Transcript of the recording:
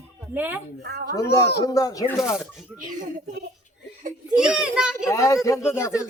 লে। সুন্দর সুন্দর সুন্দর। এই, খেলতে দাও, খেলতে।